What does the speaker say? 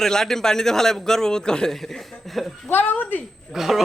লাটিম পানিতে ফেলায় গর্ববোধ করে। গর্ভবতী। গর্ব।